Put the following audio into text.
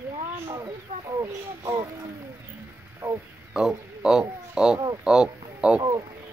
Oh, oh, oh, oh, oh, oh.